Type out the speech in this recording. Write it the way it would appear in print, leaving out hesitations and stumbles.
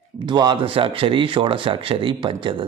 ద్వాదశాక్షరి, షోడశాక్షరి, పంచదశ.